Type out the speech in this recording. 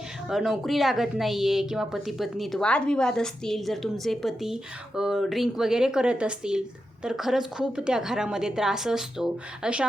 नोकरी लागत नाही आहे किंवा पती पत्नीत वादविवाद असतील, जर तुमचे पती ड्रिंक वगैरे करत असतील तर खरंच खूप त्या घरामध्ये त्रास असतो. अशा.